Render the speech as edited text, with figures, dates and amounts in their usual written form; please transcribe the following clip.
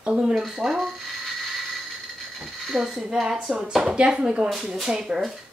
Aluminum foil. Goes through that, so it's definitely going through the paper.